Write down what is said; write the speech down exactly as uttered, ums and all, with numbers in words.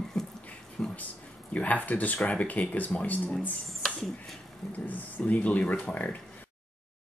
Moist. You have to describe a cake as moist. Moist cake. It is legally required.